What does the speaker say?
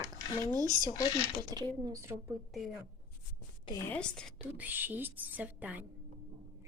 Мені сьогодні потрібно зробити тест. Тут 6 завдань.